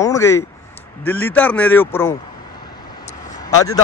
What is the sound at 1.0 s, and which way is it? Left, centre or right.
A man's voice, centre.